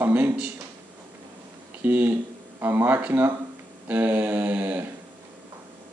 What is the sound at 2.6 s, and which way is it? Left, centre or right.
Mantra, right.